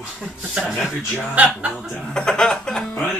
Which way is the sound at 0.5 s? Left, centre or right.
Centre.